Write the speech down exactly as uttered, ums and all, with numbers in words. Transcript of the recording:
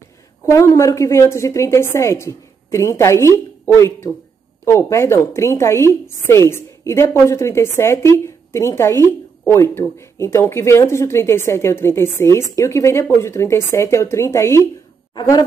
Qual é o número que vem antes de trinta e sete? trinta e oito. Oh, perdão, trinta e seis. E depois do trinta e sete, trinta e oito. Então, o que vem antes do trinta e sete é o trinta e seis e o que vem depois do trinta e sete é o trinta e... Agora,